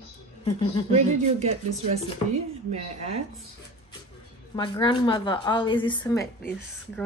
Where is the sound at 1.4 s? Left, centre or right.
Right.